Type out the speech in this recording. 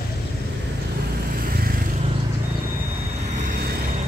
(no speech)